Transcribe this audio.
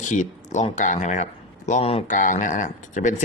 ขีดร่องกลางใช่ไหมครับร่องกลางเนี่ยจะเป็น